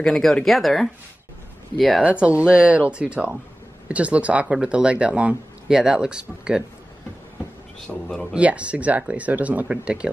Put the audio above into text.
They're going to go together. Yeah, that's a little too tall. It just looks awkward with the leg that long. Yeah, that looks good. Just a little bit. Yes, exactly. So it doesn't look ridiculous.